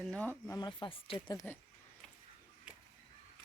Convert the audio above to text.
നമ്മൾ ഫസ്റ്റത്തത്.